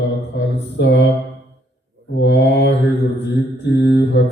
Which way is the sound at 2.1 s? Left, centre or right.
Left.